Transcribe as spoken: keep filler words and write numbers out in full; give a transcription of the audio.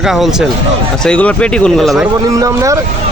টাকা হোলসেল। আচ্ছা, এগুলোর পেটি কোনগুলো ভাই? সর্বনিম্ন আপনার।